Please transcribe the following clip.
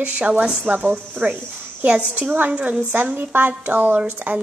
Show us level 3. He has $275 and